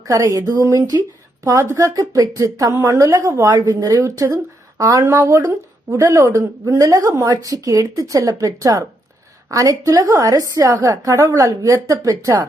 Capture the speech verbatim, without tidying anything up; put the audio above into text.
கறை எதுவுமின்றி பாதுகாக்க பெற்று தம் மண்ணுலக வாழ்வை நிறைவுற்றதும் ஆன்மாவோடும் உடலோடும் விண்ணுலக மாட்சிக்கு எடுத்துச் செல்ல பெற்றார். அனைத்துலக அரசியாக கடவுளால் உயர்த்த பெற்றார்.